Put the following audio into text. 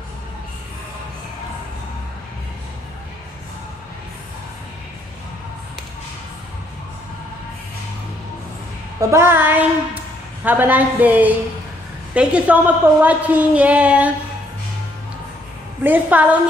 Bye-bye. Have a nice day. Thank you so much for watching. Yes. Please follow me.